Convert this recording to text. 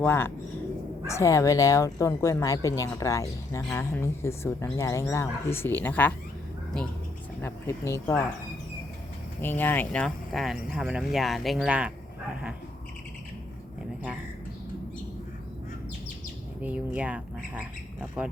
ว่า แช่ไว้แล้วต้นกล้วยไม้เป็นอย่างไรนะคะอันนี้คือสูตรน้ำยาเร่งรากของพี่สิรินะคะ นี่สำหรับคลิปนี้ก็ ง่ายๆเนาะการทำน้ำยาเร่งรากนะคะ เห็นไหมคะ ไม่ได้ยุ่งยากนะคะ แล้วก็